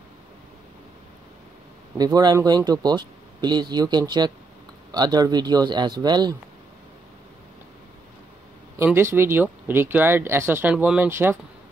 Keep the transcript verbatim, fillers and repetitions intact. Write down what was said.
Before I'm going to post, please you can check other videos as well. In this video, required assistant woman chef.